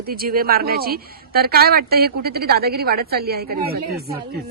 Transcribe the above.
जीवे मारण्याची. तर काय वाटतं, हे कुठेतरी दादागिरी वाढत चालली आहे का दिवसेंदिवस? नक्कीच.